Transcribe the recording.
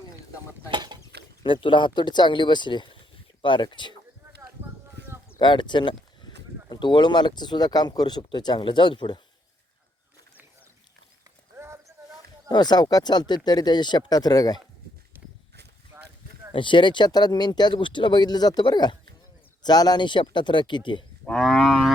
नाही, तुला हातोटी चांगली बसली पारखची, काय अडचण नाही. आणि तू वळू मालकचं सुद्धा काम करू शकतोय चांगलं. जाऊ दे पुढं. हो, सावकाश चालतंय तरी त्याच्या शेपटात रग आहे. आणि शर्यत क्षेत्रात मेन त्याच गोष्टीला बघितलं जातं बरं का, चाल आणि शेपटात रग किती आहे.